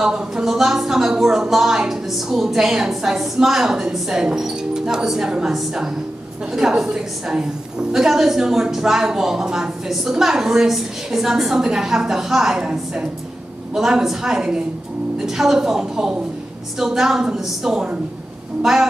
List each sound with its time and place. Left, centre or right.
0.0 s a woman's voice: centre